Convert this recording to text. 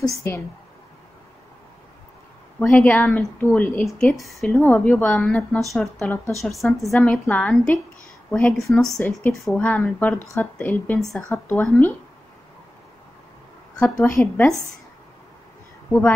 الفستان. وهاجي اعمل طول الكتف اللي هو بيبقى من 12 13 سنتي زي ما يطلع عندك، وهاجي في نص الكتف وهعمل برضو خط البنسة، خط وهمي، خط واحد بس. وبعد.